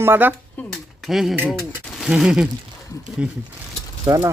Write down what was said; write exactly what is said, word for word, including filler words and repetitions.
માતા. સના.